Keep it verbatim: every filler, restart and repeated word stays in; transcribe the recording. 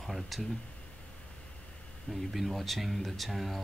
Part two. You've been watching the channel.